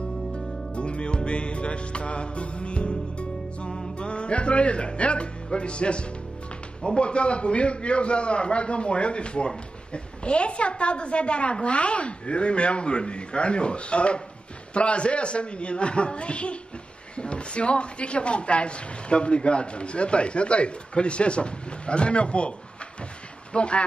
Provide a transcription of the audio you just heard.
O meu bem já está dormindo, zombando. Entra aí, Zé, entra. Com licença. Vamos botar ela comigo que eu e o Zé do Araguaia estamos morrendo de fome. Esse é o tal do Zé do Araguaia? Ele mesmo, Lourdinho, carne e osso. Ah, prazer, essa menina. Oi. Senhor, fique à vontade. Muito obrigado. Senta aí, senta aí. Com licença. Cadê meu povo? Bom,